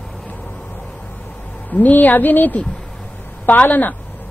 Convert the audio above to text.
నీ అవినీతి పాలన.